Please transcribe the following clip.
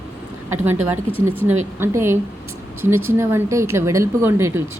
అటువంటి వాటికి చిన్న చిన్నవి, అంటే చిన్న చిన్నవి అంటే ఇట్లా వెడల్పుగా ఉండేటివి.